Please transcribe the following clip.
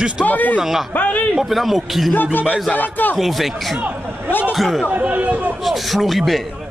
Justement, mpo na nga, mpo mpena mokili mobimba ezala convaincu que Floribert.